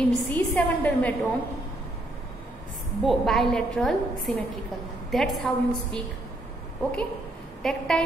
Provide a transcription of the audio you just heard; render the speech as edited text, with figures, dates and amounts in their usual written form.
In C7 dermatome, bilateral symmetrical. That's how you speak. Okay. Tactile.